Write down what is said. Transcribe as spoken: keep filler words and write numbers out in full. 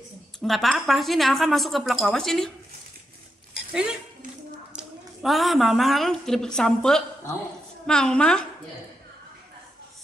Nggak apa-apa, sini Alka masuk ke plak wawas ini. Ini. Wah, mama keripik sampe. Mau? Mau, mah? Ya.